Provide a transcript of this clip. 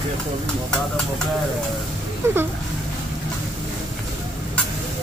Mon père.